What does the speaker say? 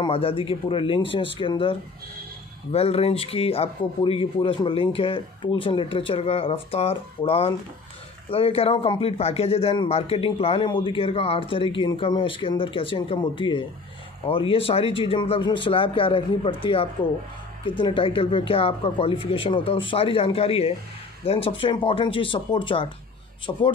आज़ादी के पूरे लिंक्स हैं इसके अंदर। वेल रेंज की आपको पूरी की पूरा इसमें लिंक है। Tools and literature का, रफ्तार, उड़ान, मतलब ये कह रहा हूँ कंप्लीट पैकेज है। Then marketing plan है मोदी केयर का, 8 तरह की इनकम है इसके अंदर, कैसे इनकम होती है और ये सारी चीज़ें, मतलब इसमें स्लैब क्या रखनी पड़ती है आपको, कितने टाइटल पे क्या आपका क्वालिफिकेशन होता है, वो सारी जानकारी है। Then सबसे इंपॉर्टेंट चीज़ support chart. Support.